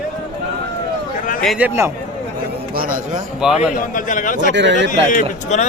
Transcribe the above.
ఏం చెప్పినావు? బాగున్నా. 1.20.